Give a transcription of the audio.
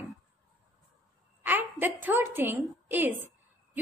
And the third thing is,